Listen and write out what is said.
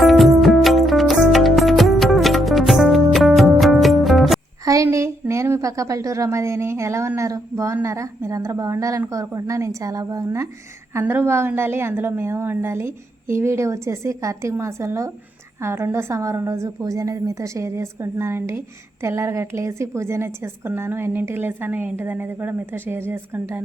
Hi అండి, నేను మీ పక్క పల్లెటూరు రమాదేవిని. ఎలా ఉన్నారు? బాగున్నారా? మీరందరూ బాగుండాలని కోరుకుంటున్నా. నేను చాలా బాగున్నా. అందరూ బాగుండాలి, అందులో మేము ఉండాలి. ఈ వీడియో వచ్చేసి కార్తీక మాసంలో రెండో సోమవారం రోజు పూజ అనేది మీతో షేర్ చేసుకుంటున్నానండి. తెల్లారగట్లేసి పూజ అనేది చేసుకున్నాను. ఎన్నింటికి లేసాను ఏంటిది అనేది కూడా మీతో షేర్ చేసుకుంటాను.